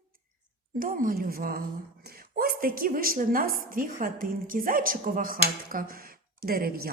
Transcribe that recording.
Домалювала. Ось такі вийшли в нас дві хатинки. Зайчикова хатка дерев'яна.